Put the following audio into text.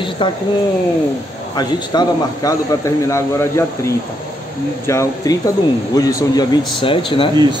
A gente estava marcado para terminar agora dia 30. Dia 30 do 1. Hoje são dia 27, né? Isso.